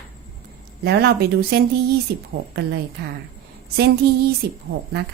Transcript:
แล้วเราไปดูเส้นที่ 26 กันเลยค่ะ เส้นที่ 26 นะคะ